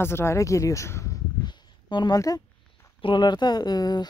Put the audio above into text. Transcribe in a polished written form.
Hazır hale geliyor. Normalde buralarda.